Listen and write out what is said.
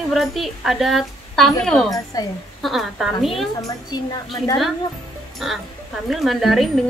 Berarti ada Tamil. Bahasa ya. Tamil sama Cina, Mandarin lah. Tamil, Mandarin.